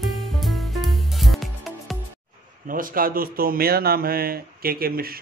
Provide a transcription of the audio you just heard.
नमस्कार दोस्तों, मेरा नाम है के मिश्रा।